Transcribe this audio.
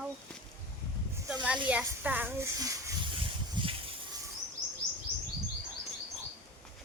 તમારી આસ્થા આવે છે.